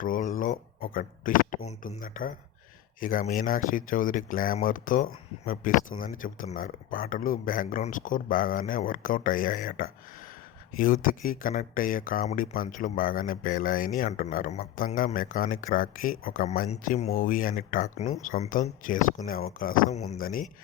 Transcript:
రోల్లో ఒక ట్విస్ట్ ఉంటుందట. ఇక మీనాక్షి చౌదరి గ్లామర్తో మెప్పిస్తుందని చెబుతున్నారు. పాటలు, బ్యాక్గ్రౌండ్ స్కోర్ బాగానే వర్కౌట్ అయ్యాయట. యూత్కి కనెక్ట్ అయ్యే కామెడీ పంచ్లు బాగానే పేలాయని అంటున్నారు. మొత్తంగా మెకానిక్ రాకీ ఒక మంచి మూవీ అని టాక్ను సొంతం చేసుకునే అవకాశం ఉందని.